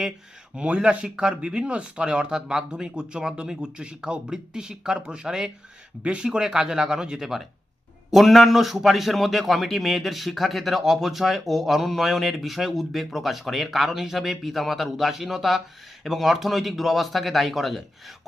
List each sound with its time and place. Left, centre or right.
0.5 s speech: right
1.0 s speech: centre